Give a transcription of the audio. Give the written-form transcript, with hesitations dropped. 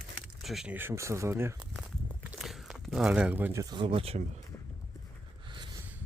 W wcześniejszym sezonie. No ale jak będzie, to zobaczymy.